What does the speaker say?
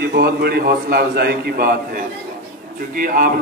ये बहुत बड़ी हौसला अफजाई की बात है, क्योंकि आप।